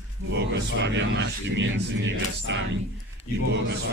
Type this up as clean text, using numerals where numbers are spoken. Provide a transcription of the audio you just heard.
Błogosławionaś Ty między niewiastami i błogosławiony